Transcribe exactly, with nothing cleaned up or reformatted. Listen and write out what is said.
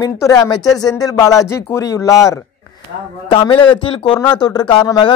மின்துறை அமைச்சர் செந்தில் பாலாஜி கூறியுள்ளார். தமிழகத்தில் கொரோனா தொற்று காரணமாக.